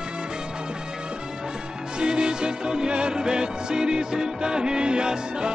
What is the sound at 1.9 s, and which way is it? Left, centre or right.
Music, right.